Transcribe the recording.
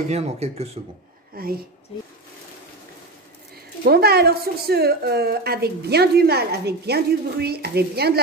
Reviens dans quelques secondes. Allez. Bon bah alors sur ce, avec bien du mal, avec bien du bruit, avec bien de la